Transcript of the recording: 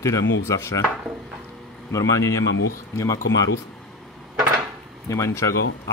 Tyle much zawsze. Normalnie nie ma much, nie ma komarów, nie ma niczego.